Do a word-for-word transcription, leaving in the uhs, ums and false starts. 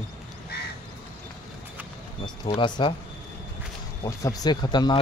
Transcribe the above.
बस थोड़ा सा। और सबसे ख़तरनाक।